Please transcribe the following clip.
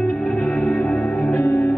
(no speech)